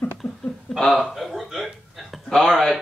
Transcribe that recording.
No, we're good. All right.